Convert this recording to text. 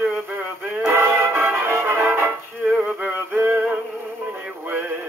Cherubim, cherubim, he.